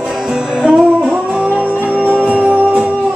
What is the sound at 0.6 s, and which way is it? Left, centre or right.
Music, centre.